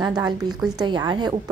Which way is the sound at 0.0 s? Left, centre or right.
Centre.